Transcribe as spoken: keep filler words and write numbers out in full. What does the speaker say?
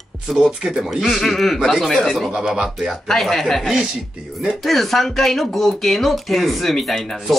都合つけてもいいし、うんうんうん、まあできたらそのバババッとやってもらってもいいしっていうね。とりあえずさんかいの合計の点数みたいなのに。